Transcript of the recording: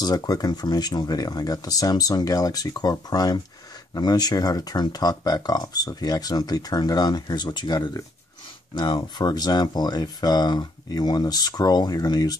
This is a quick informational video. I got the Samsung Galaxy Core Prime, and I'm going to show you how to turn TalkBack off. So if you accidentally turned it on, here's what you got to do. Now, for example, if you want to scroll, you're going to use